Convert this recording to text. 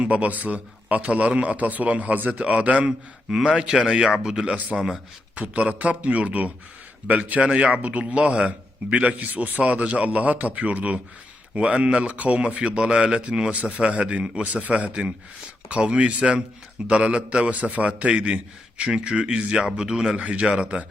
Babası, ataların atası olan Hazreti Adem mâ kâne ya'budul esname, putlara tapmıyordu. Bel kâne ya'budullâhe, bilakis o sadece Allah'a tapıyordu. Ve ennel kavme fi dalaletin ve sefahetin. Kavmi ise dalalette ve sefahatteydi. Çünkü iz ya'budûnel hicarete.